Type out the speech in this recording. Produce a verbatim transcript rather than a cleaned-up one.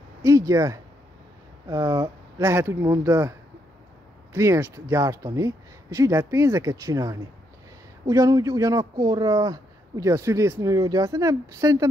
Így uh, lehet úgymond uh, klienst gyártani, és így lehet pénzeket csinálni. Ugyanúgy, ugyanakkor uh, ugye a szülésznő, ugye az nem, szerintem.